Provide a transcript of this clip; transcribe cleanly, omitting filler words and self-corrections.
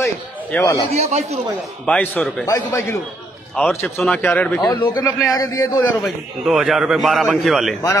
ये वाला दिया 2200 रुपए का। 2200 रुपए। 22 रुपए किलो। और चिप्सोना क्या रेट बिके? और लोकल में अपने यहाँ के दिए 2000 रुपए की। 2000 रुपए बाराबंकी वाले।